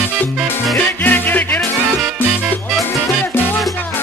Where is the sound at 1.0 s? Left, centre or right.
Left.